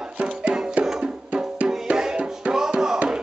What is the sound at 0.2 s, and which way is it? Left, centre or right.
Music, right.